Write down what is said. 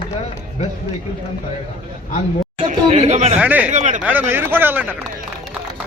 The best vehicle from Toyota. And 2 minutes. Madam, మీరు కూడా వెళ్ళండి అక్కడ.